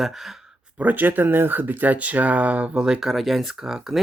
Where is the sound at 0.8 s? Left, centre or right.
Right.